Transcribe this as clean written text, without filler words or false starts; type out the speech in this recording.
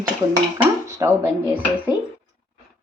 ఉంచుకున్నాక stove బంద్ చేసేసి.